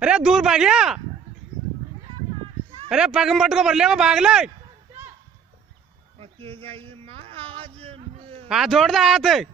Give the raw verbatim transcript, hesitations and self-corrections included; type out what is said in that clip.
अरे दूर भाग गया। अरे पग मट को भर लिया, भाग ले। हाथ जोड़ दे हाथ।